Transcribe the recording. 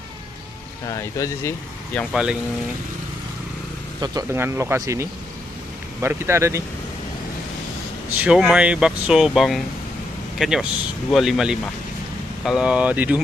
Nah, itu aja sih yang paling cocok dengan lokasi ini. Baru kita ada nih siomay bakso Bang Kenyos 255. Kalau di